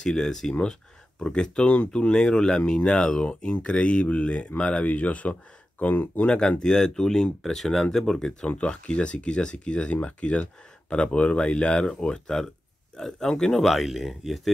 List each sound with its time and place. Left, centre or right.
0.0 s speech: centre; by 6.2 s left
6.2 s speech: left
8.5 s speech: left; by 14.5 s centre